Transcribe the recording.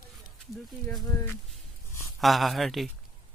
ঢুকি গেছে। হ্যাঁ হ্যাঁ হ্যাঁ ঠিক।